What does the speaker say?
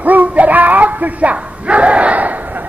Prove that I ought to shout.